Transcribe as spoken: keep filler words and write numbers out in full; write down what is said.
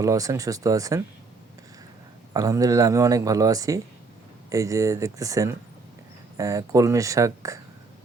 ভালো আছেন, সুস্থ আছেন। আলহামদুলিল্লাহ, আমি অনেক ভালো আছি। এই যে দেখতেছেন কলমি শাক।